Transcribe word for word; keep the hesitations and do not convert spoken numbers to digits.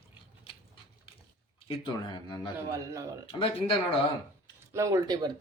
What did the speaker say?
ಇತ್ತು ನೋಡಿ ನನ್ನ. ನಾವಲ್ಲ, ನಾವಲ್ಲ. ಆಮೇಲೆ ತಿಂದ ನೋಡು. ನಂಗೆ ಉಲ್ಟಿ ಬರ್ತದೆ.